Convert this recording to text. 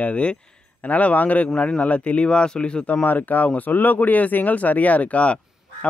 அதனால் வாங்குறதுக்கு முன்னாடி நல்லா தெளிவாக சுழி சுத்தமாக இருக்கா, அவங்க சொல்லக்கூடிய விஷயங்கள் சரியாக இருக்கா.